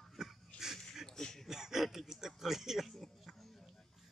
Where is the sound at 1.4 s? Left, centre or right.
Centre.